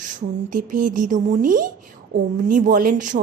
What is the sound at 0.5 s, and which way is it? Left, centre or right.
A woman's voice, right.